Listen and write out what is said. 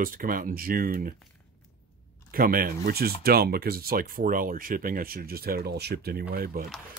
To come out in June come in, which is dumb because it's like $4 shipping. I should have just had it all shipped anyway, but.